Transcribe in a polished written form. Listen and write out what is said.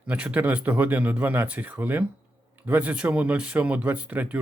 На 14 годину 12 хвилин, 27.07.23.